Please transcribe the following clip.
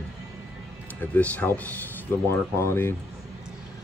If this helps the water quality.